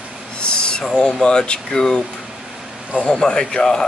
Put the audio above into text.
So much goop. Oh my god.